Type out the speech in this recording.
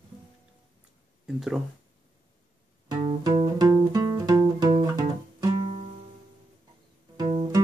Intro.